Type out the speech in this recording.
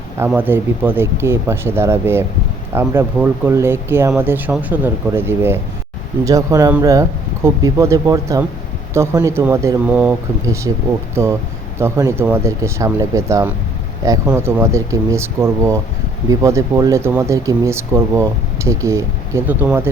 আমাদের বিপদে কে পাশে দাঁড়াবে? আমরা ভুল করলে কে আমাদের সংশোধন করে দিবে? যখন আমরা খুব বিপদে পড়তাম তখনই তোমাদের মুখ ভেসে উঠত, তখনই তোমাদেরকে সামনে পেতাম। এখনও তোমাদেরকে মিস করব, বিপদে পড়লে তোমাদেরকে মিস করব ঠিকই, কিন্তু তোমাদের।